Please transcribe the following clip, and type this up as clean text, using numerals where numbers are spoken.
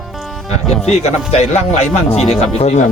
เอฟซีก็น้ำใจหลั่งไหลมั่งสิเลยครับ เพิ่น FC ครับ